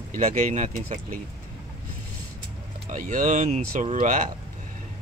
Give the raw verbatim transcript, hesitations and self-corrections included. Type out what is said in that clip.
Ilagay natin sa plate. Ayun, sarap.